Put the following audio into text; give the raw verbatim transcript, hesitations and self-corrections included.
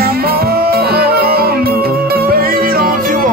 Come on, baby, don't you.